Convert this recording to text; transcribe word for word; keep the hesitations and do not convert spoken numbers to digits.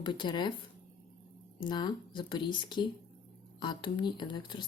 Робить Р Ф на Запорізькій атомній електростанції?